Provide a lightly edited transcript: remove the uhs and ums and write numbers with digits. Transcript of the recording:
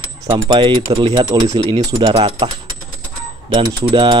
Sampai terlihat olisil ini sudah rata dan sudah